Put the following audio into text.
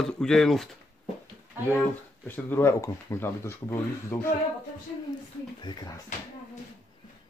Udělej luft. Udělej luft. Ještě to druhé okno. Možná by trošku bylo víc vzduchu. To je otevřený, myslím. To je krásné.